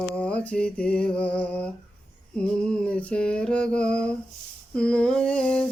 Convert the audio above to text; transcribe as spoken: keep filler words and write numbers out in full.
కాచితివా నిన్ను చేరగా నా.